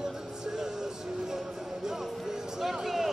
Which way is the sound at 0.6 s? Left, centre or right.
Centre.